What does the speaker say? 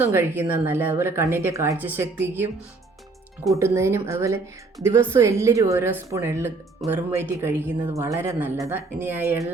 കഴിക്കുന്നത് നല്ല. അതുപോലെ കണ്ണിന്റെ കാഴ്ചശക്തിക്കും കൂട്ടുന്നതിനും അതുപോലെ ദിവസവും എല്ലാവരും ഓരോ സ്പൂൺ എള്ള് വെറും വയറ്റിൽ കഴിക്കുന്നത് വളരെ നല്ലതാണ്. ഇനി ആ എള്ള്.